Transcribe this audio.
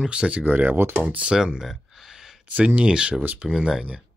Кстати говоря, вот вам ценное, ценнейшее воспоминание.